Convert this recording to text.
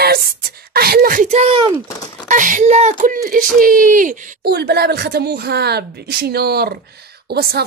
أحلى ختام، أحلى كل إشي. والبلابل ختموها بإشي نار. وبس هذا.